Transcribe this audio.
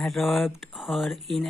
Wrapped her in.